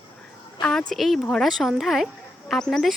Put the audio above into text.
আজ এই ভরা সন্ধ্যায় আপনাদের।